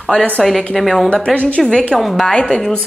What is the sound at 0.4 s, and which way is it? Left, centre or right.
Speech, centre.